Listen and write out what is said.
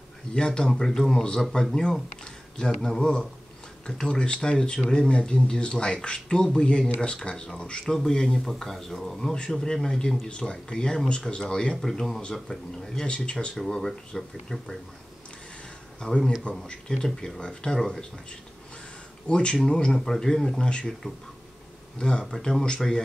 Я там придумал западню для одного, который ставит все время один дизлайк. Что бы я ни рассказывал, что бы я ни показывал, но все время один дизлайк. И я ему сказал, я придумал западню. Я сейчас его в эту западню поймаю. А вы мне поможете. Это первое. Второе, значит. Очень нужно продвинуть наш YouTube. Да, потому что я